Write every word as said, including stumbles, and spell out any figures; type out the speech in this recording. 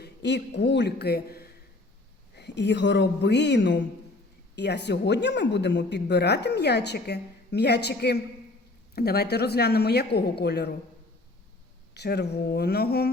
І кульки, і горобину. І а сьогодні ми будемо підбирати м'ячики. М'ячики, давайте розглянемо, якого кольору? Червоного.